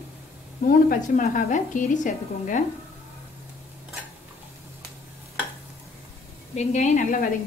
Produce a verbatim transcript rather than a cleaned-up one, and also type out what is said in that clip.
மூணு பச்சை மிளகாவை கீறி சேர்த்துக்கோங்க. வெங்காயம் நல்லா வதங்கி.